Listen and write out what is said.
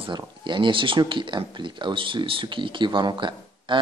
Zéro. يعني هادشي شنو qui implique أو ce qui équivaut.